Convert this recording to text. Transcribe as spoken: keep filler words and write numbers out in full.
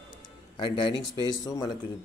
And dining space మనకు.